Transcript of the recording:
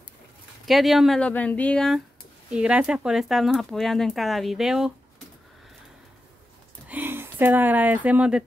Que Dios me los bendiga y gracias por estarnos apoyando en cada video. Se lo agradecemos de